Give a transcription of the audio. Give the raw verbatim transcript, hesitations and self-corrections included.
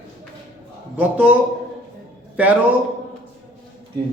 গত তেরো।